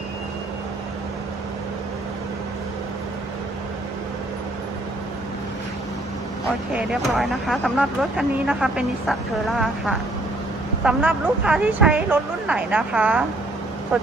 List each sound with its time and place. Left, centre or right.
6.7 s speech: centre